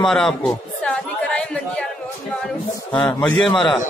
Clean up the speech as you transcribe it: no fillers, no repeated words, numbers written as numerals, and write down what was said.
मारा आपको? शादी कराई मंजिया ने बहुत मारो। हाँ, मजिया ने मारा।